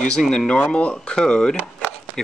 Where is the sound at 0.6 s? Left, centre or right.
Left.